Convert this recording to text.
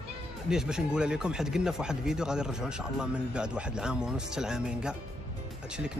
ليش باش نقولها لكم؟ حيت قلنا في واحد الفيديو غادي نرجعوا ان شاء الله من بعد واحد العام ونص حتى العامين كاع، هادشي اللي كنا.